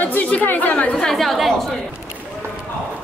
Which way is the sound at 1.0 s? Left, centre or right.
Centre.